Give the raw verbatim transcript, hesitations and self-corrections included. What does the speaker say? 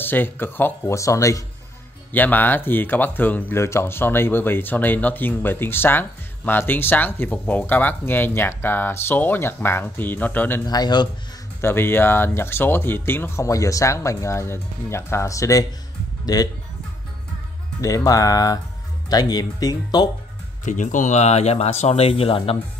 C cực hot của Sony. Giải mã thì các bác thường lựa chọn Sony bởi vì Sony nó thiên về tiếng sáng, mà tiếng sáng thì phục vụ các bác nghe nhạc à, số, nhạc mạng thì nó trở nên hay hơn. Tại vì à, nhạc số thì tiếng nó không bao giờ sáng bằng à, nhạc à, xê đê. Để để mà trải nghiệm tiếng tốt thì những con à, giải mã Sony như là năm.